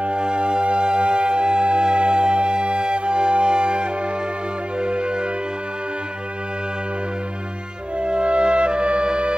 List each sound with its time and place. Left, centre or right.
0.0 s music: right
8.0 s music: right